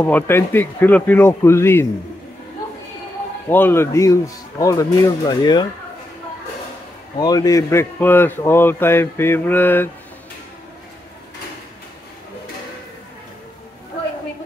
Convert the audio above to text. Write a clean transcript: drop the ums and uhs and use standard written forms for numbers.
Authentic Filipino cuisine. All the deals, all the meals are here. All day breakfast, all time favorites.